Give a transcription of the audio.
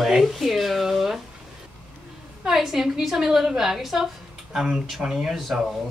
Thank you. All right, Sam, can you tell me a little bit about yourself? I'm 20 years old.